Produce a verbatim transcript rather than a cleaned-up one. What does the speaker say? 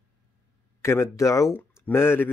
كما ادعوا ما لبثوا.